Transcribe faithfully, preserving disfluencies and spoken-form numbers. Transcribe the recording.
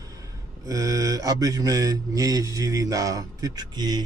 Yy, abyśmy nie jeździli na tyczki.